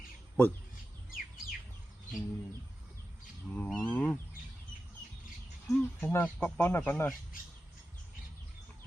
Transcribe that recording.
ปึก ให้หน้าป้อนหน่อยป้อนหน่อย